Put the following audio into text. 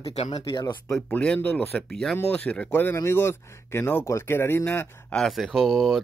Prácticamente ya los estoy puliendo, los cepillamos y recuerden, amigos, que no cualquier harina hace hot.